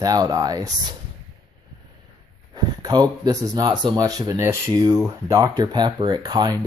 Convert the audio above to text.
Without ice. Coke, this is not so much of an issue. Dr. Pepper, it kind